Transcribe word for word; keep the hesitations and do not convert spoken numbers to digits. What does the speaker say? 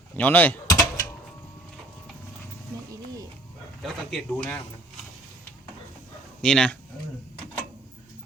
โยนเลย แม่นอีลี่ เดี๋ยวสังเกตดูนะมัน นี่นะ เออ